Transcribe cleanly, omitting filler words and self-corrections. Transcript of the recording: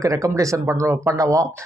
Recommendation பண்ணவும்.